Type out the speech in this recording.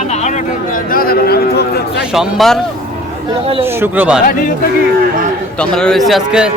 সোমবার, শুক্রবার। তো আমরা রয়েছি আজকে।